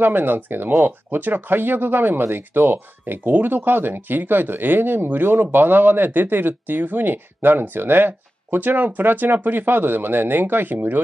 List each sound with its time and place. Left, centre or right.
0.0 s speech: right